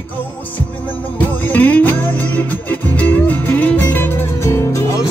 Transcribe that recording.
Kau sipping in the.